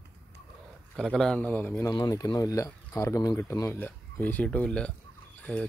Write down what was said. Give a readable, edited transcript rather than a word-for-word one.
കലക്കല കണ്ടെന്ന് തോന്നുന്നു. മീനൊന്നും നിൽക്കുന്നുമില്ല, ആർക്കും മീൻ കിട്ടുന്നുമില്ല, വീശിയിട്ടുമില്ല.